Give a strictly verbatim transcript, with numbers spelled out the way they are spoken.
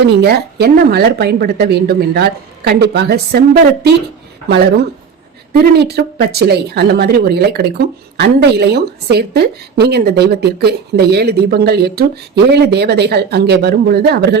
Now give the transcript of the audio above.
நீங்க என்ன மலர் பயன்படுத்த வேண்டும் என்றால் கண்டிப்பாக செம்பருத்தி மலரும் திருநீற்று பச்சிலை அந்த மாதிரி ஒரு இலை கிடைக்கும். அந்த இலையும் சேர்த்து நீங்க இந்த தெய்வத்திற்கு இந்த ஏழு தீபங்கள் ஏற்றும் ஏழு தேவதைகள் அங்கே வரும் பொழுது அவர்கள்.